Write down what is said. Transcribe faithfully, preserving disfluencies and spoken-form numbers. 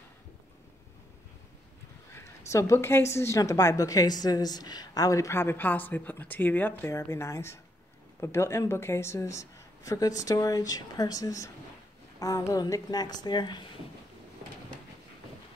So bookcases, you don't have to buy bookcases. I would probably possibly put my T V up there. It'd be nice. But built-in bookcases for good storage, purses, uh, little knickknacks there.